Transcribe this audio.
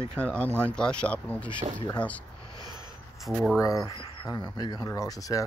Any kind of online glass shop, and they'll just ship it to your house for, I don't know, maybe $100 a sash.